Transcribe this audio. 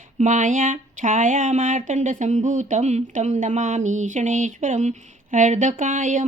माया छायामार्तण्डसम्भूतं तं नमामि शनैश्वरम्. अर्धकाय.